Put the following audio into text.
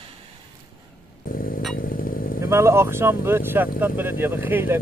Deməli, axşamdır, kənddən belə deyək, xeyli.